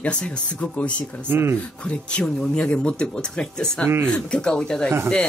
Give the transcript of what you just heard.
野菜がすごく美味しいからさ、これ清にお土産持ってこうとか言ってさ、許可をいただいて。